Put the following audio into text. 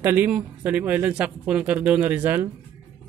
Talim Island, sakop po ng Cardona, Rizal.